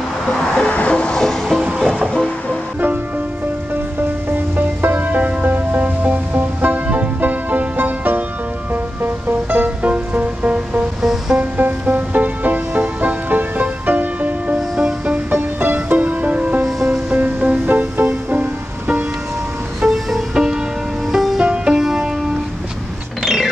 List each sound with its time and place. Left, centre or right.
0.3 s music: centre
1.2 s music: centre
4.6 s music: right
9.8 s music: right
11.0 s music: centre
11.3 s music: right
14.8 s music: centre
15.6 s music: right
16.6 s music: centre
17.1 s music: right
17.6 s music: right
19.8 s music: centre
21.4 s music: centre
23.2 s mechanisms: centre